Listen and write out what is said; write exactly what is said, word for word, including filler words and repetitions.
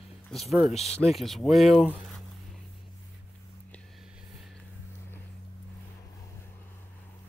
It's very slick as well.